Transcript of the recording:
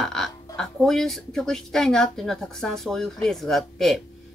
こういう曲弾きたいなっていうのはたくさんそういうフレーズがあって、